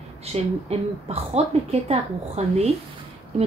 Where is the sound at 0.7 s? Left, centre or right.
Right.